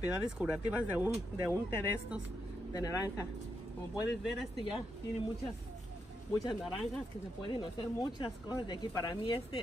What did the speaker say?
Propiedades curativas de un té de estos de naranja. Como puedes ver, este ya tiene muchas, muchas naranjas que se pueden hacer muchas cosas de aquí. Para mí este